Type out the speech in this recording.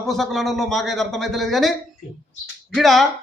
నపుంసకులలో మాకైతే అర్థమైతలేదు. కానీ గిడ.